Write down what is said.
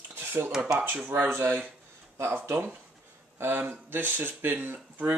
To filter a batch of rosé that I've done. This has been brewed.